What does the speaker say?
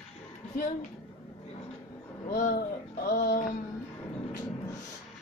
You feel me? Well,